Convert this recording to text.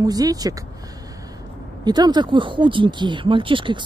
Музейчик. И там такой худенький мальчишка.